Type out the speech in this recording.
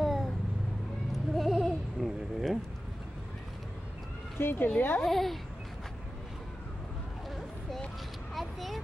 É. Quem que ele é? Não sei.